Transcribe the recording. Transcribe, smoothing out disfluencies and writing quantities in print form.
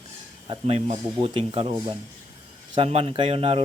At may mabubuting kalooban. Saan man kayo naroon.